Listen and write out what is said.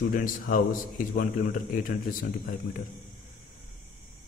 Student's house is 1 kilometer 875 meter.